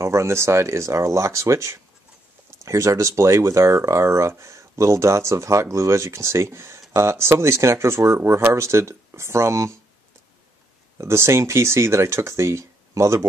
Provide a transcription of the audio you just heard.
Over on this side is our lock switch. Here's our display with our little dots of hot glue, as you can see. Some of these connectors were harvested from the same PC that I took the motherboard.